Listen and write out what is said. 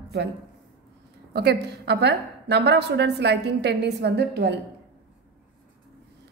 12. Okay, அப்போ number of students liking tennis வந்து 12.